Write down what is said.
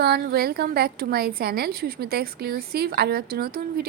Welcome back to my channel Susmita exclusive. আরও একটা নতুন ভিডিও।